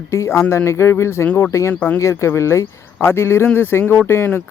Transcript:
அந்த நிகழ்வில் செங்கோட்டையன் பங்கேற்கவில்லை. அதிலிருந்து செங்கோட்டையனுக்கு.